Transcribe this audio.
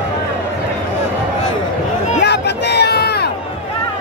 ¡Ya, patea!